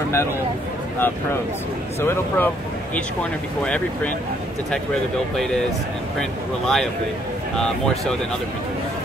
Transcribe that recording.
Metal probes. So it'll probe each corner before every print, detect where the build plate is, and print reliably, more so than other printers.